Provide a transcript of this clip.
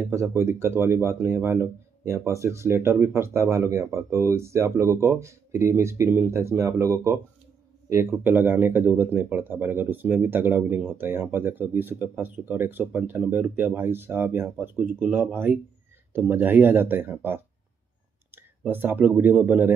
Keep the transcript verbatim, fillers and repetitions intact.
फंसा, कोई दिक्कत वाली बात नहीं है भाई लोग। यहाँ पास सिक्स लेटर भी फंसता है भाई लोग यहाँ पर, तो इससे आप लोगों को फ्री में स्पिन मिलता है। इसमें आप लोगों को एक रुपये लगाने का जरूरत नहीं पड़ता भाई, अगर उसमें भी तगड़ा विनिंग होता है। यहाँ पर एक सौ बीस रुपये फंस चुका और एक सौ पंचानबे रुपया भाई साहब यहाँ पास कुछ गुना भाई, तो मज़ा ही आ जाता है यहाँ पास। बस आप लोग वीडियो में बने रहे।